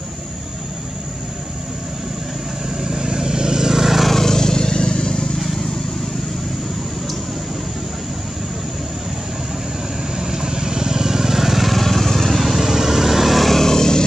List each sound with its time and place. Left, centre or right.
2.8 s vehicle: right
4.1 s vehicle: centre
10.1 s vehicle: centre
12.4 s vehicle: centre
13.5 s vehicle: centre